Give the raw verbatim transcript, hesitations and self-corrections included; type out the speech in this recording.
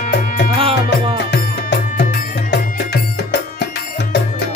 হ্যাঁ মামা।